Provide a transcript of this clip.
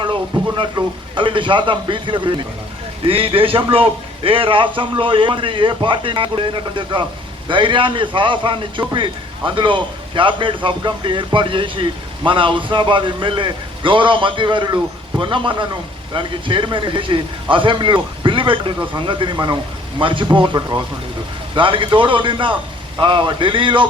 ఒప్పుకున్నట్లు 42% బీసీలకు. ఈ దేశంలో ఏ రాష్ట్రంలో ఏ మంత్రి, ఏ పార్టీ నాయకుడు అయినటువంటి ఒక ధైర్యాన్ని, సాహసాన్ని చూపి అందులో cabinet sub committee ఏర్పాటు చేసి మన హుస్నాబాద్ ఎమ్మెల్యే గౌరవ మంత్రివర్యులు పొన్నమన్నను దానికి చైర్మన్ చేసి అసెంబ్లీలో బిల్లు పెట్టే సంగతిని మనం మర్చిపోవాల్సిన అవసరం లేదు. దానికి తోడు నిన్న ఢిల్లీలో.